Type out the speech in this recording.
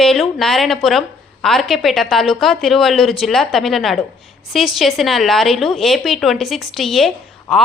వేలు, నారాయణపురం, ఆర్కేపేట తాలూకా, తిరువల్లూరు జిల్లా, తమిళనాడు. సీజ్ చేసిన లారీలు AP 26 TA.